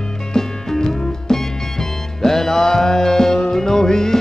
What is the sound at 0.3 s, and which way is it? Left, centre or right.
Music, centre.